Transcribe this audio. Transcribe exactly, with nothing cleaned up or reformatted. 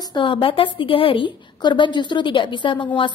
Setelah batas tiga hari, korban justru tidak bisa menguasai.